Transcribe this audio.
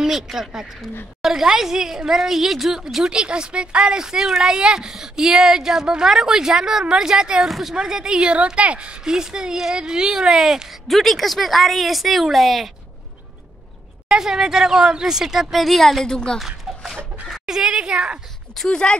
और गाइस मैंने ये झूठी कस्बे से उड़ाई है। ये जब हमारा कोई जानवर मर जाते हैं और कुछ मर जाते हैं ये रोता है, इसलिए ये नहीं उड़ाए, झूठी कस्बे आ रही है इसलिए उड़ाए है। ऐसे मैं तेरे को अपने सेटअप पे नहीं आने दूंगा। ये देखिए चूजा।